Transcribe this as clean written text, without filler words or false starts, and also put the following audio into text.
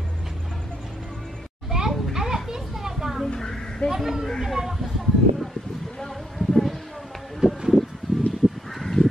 Beth, I like this talaga. Parang kilala ko siya.